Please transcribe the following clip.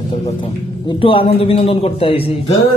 তোর কথা একটু আনন্দ বিনোদন করতে আইছি।